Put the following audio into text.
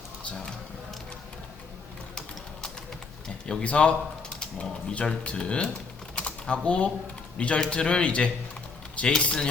자, 네, 여기서 뭐 result 하고 result를 이제 JSON.